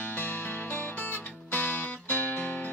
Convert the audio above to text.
(no speech)